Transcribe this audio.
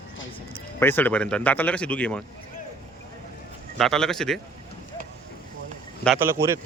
65पर्यंत. आणि दाताला कसे दोघी मग? दाताला कसे ते? दाताला कोरेत.